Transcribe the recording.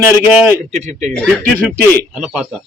50-50. 50-50. ಅನುಪಾತ.